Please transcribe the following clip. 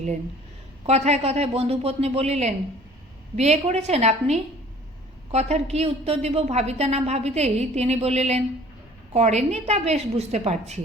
কথায় কথায় বন্ধুপত্নী বলিলেন, বিয়ে করেছেন আপনি? কথার কি উত্তর দিব ভাবিতে না ভাবিতেই তিনি বলিলেন, করেননি তা বেশ বুঝতে পারছি।